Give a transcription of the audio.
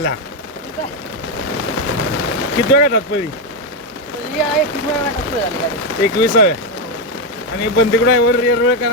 किती वेळा गटात पळली? 21व्या. आणि बंदीक ड्रायव्हर येरवळकर.